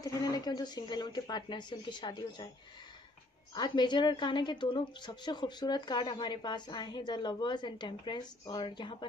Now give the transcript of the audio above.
रहने लगे और जो सिंगल उनके पार्टनर से उनकी शादी हो जाए। आज मेजर अरकाना के दोनों सबसे खूबसूरत कार्ड हमारे पास आए हैं, the lovers and temperance. और यहाँ पर।